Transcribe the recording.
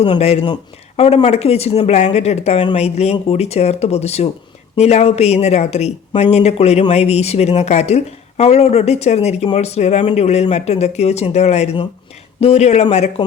ണ്ടായിരുന്നു. അവിടെ മടക്കി വെച്ചിരുന്ന ബ്ലാങ്കറ്റ് എടുത്ത് അവൻ മൈഥിലിയും കൂടി ചേർത്ത് പൊതിച്ചു. നിലാവ് പെയ്യുന്ന രാത്രി, മഞ്ഞിന്റെ കുളിരുമായി വീശി വരുന്ന കാറ്റിൽ അവളോടൊട്ടിച്ചേർന്നിരിക്കുമ്പോൾ ശ്രീറാമിന്റെ ഉള്ളിൽ മറ്റെന്തൊക്കെയോ ചിന്തകളായിരുന്നു. ദൂരെയുള്ള.